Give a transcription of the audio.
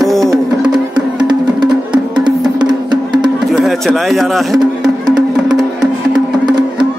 वो जो है चलाया जा रहा है।